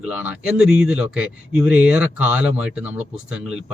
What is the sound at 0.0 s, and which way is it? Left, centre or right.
Speech, centre.